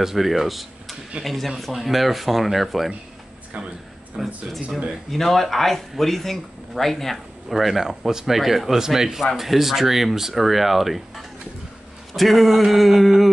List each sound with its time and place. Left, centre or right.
0.0 s speech: centre
3.5 s speech: right
4.2 s a man's voice: centre